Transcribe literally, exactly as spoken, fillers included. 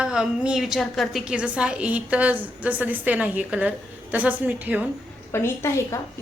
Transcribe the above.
मी विचार करते की जसा इथं जसं दिसते ना हे कलर तसंच मी ठेवून, पण इथं आहे का.